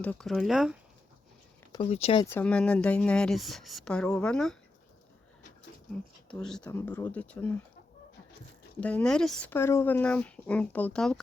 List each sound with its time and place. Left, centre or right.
0.0 s speech: centre
1.7 s speech: left
2.3 s speech: centre
6.4 s speech: centre
8.8 s speech: centre